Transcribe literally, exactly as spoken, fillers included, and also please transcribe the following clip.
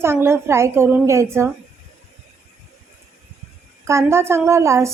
चांगलं फ्राय करून घ्यायचं. कांदा चांगला लाल.